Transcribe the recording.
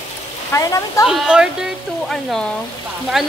Kaya namin to. In order to, ano, maano.